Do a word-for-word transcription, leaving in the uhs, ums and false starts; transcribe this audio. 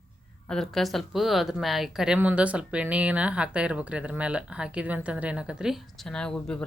ಅದಕ್ಕೆ ಸ್ವಲ್ಪ ಅದ್ರ ಮ್ಯಾ ಕರೆ ಮುಂದೆ ಸ್ವಲ್ಪ ಎಣ್ಣೆನ ಹಾಕ್ತಾ ಇರ್ಬೇಕು ರೀ. ಅದ್ರ ಮೇಲೆ ಹಾಕಿದ್ವಿ ಅಂತಂದ್ರೆ ಏನಾಕತ್ರಿ, ಚೆನ್ನಾಗಿ ಉಬ್ಬಿ.